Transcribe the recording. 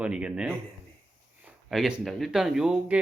번이겠네요. 네네네. 알겠습니다. 일단은 요게.